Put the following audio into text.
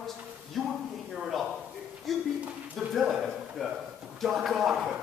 You wouldn't be a hero at all. You'd be the villain, Doc Ock.